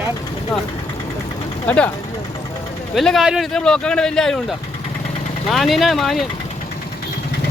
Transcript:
ആ കേട്ടാ, വലിയ കാര്യമുണ്ട്. ഇത്ര ബ്ലോക്ക് അങ്ങനെ വലിയ കാര്യമുണ്ടോ? മാന്യനാ മാന്യൻ.